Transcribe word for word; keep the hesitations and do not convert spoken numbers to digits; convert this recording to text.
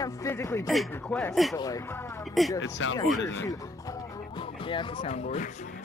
Physically take requests, but like, just, It's soundboard, isn't it? yeah, sure, Shoot. Yeah, it's a soundboard.